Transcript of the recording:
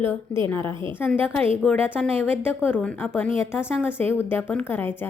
देणार आहे. संध्याकाळी गोड्याचा नैवेद्य करून आपण यथासांग असे उद्यापन करायचे.